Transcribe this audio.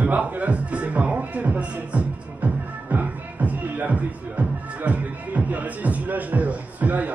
Marque là, C'est marrant que t'aimes pas celle-ci, toi. Hein? Si, il l'a pris celui-là. Celui-là, je l'ai pris. Si, celui-là, je l'ai, ouais. Celui-là, il y a.